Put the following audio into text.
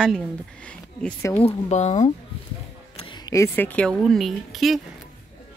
Lindo. Esse é o Urban. Esse aqui é o Unique.